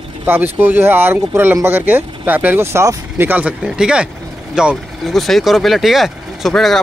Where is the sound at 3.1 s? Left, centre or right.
Right.